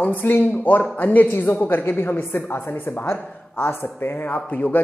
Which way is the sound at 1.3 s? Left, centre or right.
Left.